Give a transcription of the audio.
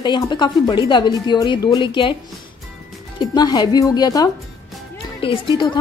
यहाँ पे काफ़ी बड़ी दाबेली थी और ये दो लेके आए, इतना हैवी हो गया था, टेस्टी तो था।